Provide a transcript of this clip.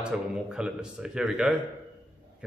Or more colorless. So here we go. You can